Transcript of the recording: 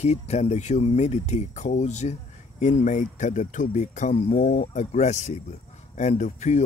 Heat and humidity cause inmates to become more aggressive and fewer.